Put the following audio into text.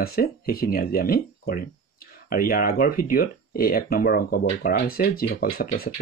আছে, সেইখিনি আজি আমি কৰিম। আৰু ইয়াৰ আগৰ ভিডিঅ'ত এই 1 নম্বৰ অংকবোৰ কৰা হৈছে। যিসকল ছাত্ৰ ছাত্ৰী।